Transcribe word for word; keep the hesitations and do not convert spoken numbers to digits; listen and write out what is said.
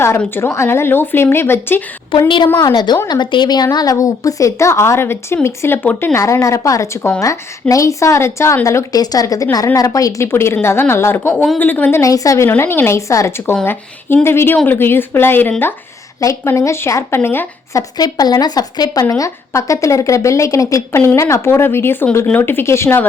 ஆரம்பிச்சிரும். அதனால் லோ ஃப்ளேம்லேயே வச்சு பொன்னிறமாக ஆனதும் நம்ம தேவையான அளவு உப்பு சேர்த்து ஆற வச்சு மிக்சியில் போட்டு நர நரப்பாக அரைச்சிக்கோங்க. நைஸாக அரைச்சா அந்தளவுக்கு டேஸ்ட்டாக இருக்குது. நர நரப்பாக இட்லி பொடி இருந்தால் தான் நல்லாயிருக்கும். உங்களுக்கு வந்து நைஸாக வேணும்னா நீங்கள் நைஸாக அரைச்சிக்கோங்க. இந்த வீடியோ உங்களுக்கு யூஸ்ஃபுல்லாக இருந்தால் லைக் பண்ணுங்கள், ஷேர் பண்ணுங்கள். சப்ஸ்கிரைப் பண்ணலன்னா சப்ஸ்கிரைப் பண்ணுங்கள். பக்கத்தில் இருக்கிற பெல் ஐக்கனை கிளிக் பண்ணிங்கன்னா நான் போகிற வீடியோஸ் உங்களுக்கு நோட்டிஃபிகேஷனாக.